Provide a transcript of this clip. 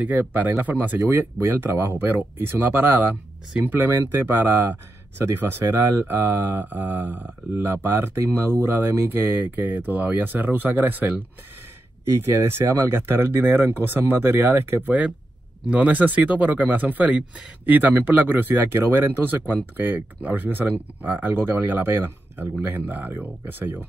Así que paré en la farmacia. Yo voy al trabajo, pero hice una parada simplemente para satisfacer a la parte inmadura de mí que todavía se rehúsa a crecer y que desea malgastar el dinero en cosas materiales que pues no necesito, pero que me hacen feliz. Y también por la curiosidad, quiero ver entonces a ver si me salen algo que valga la pena, algún legendario, qué sé yo.